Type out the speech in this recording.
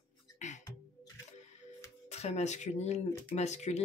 Très masculine.